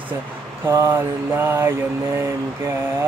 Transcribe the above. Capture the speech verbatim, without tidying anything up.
Calling out your name, girl.